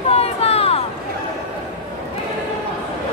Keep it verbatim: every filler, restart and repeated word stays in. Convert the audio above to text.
快吧！